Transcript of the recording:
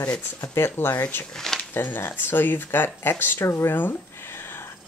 But it's a bit larger than that. So you've got extra room.